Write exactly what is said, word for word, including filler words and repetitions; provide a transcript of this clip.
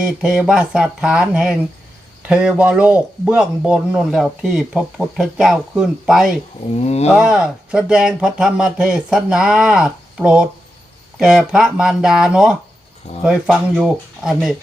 เทวสถานแห่งเทวโลกเบื้องบนนั่นแล้วที่พระพุทธเจ้าขึ้นไป อืม เออแสดงพระธรรมเทศนาโปรดแก่พระมารดาเนาะ ครับ เคยฟังอยู่อันนี้